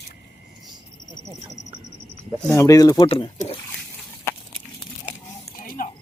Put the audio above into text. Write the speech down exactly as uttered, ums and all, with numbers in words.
அப்படியே இதில் போட்டுருங்க.